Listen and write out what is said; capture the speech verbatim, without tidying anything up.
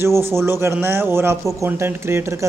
को फॉलो करना है और आपको कंटेंट क्रिएटर का।